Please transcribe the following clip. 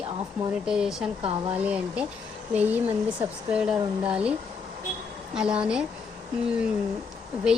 Of monetisation కావాలి అంటే 1000 మంది సబ్స్క్రైబర్ ఉండాలి. అలానే 1000.